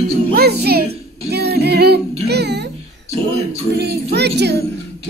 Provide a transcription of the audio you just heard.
What's this? Do do do do. I'm pretty fudge.